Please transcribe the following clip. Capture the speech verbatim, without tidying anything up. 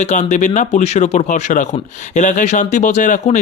কান দেবেন না, পুলিশের ওপর ভরসা রাখুন, এলাকায় শান্তি বজায় রাখুন।